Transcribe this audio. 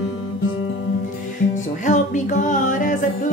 So help me God as I